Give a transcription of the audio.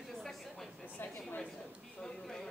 The second Wednesday. Second Wednesday.